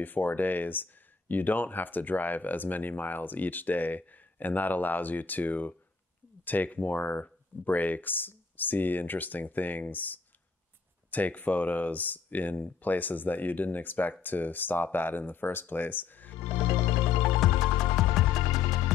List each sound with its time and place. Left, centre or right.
0.0 s speech: left
17.4 s music: centre